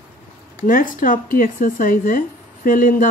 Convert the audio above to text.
Next आपकी exercise है fill in the